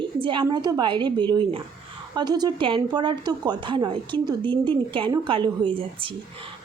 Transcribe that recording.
যে আমরা তো বাইরে বেরোই না, অথচ ট্যান পড়ার তো কথা নয়, কিন্তু দিন দিন কেন কালো হয়ে যাচ্ছি?